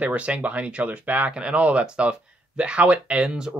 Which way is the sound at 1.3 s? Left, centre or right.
Right.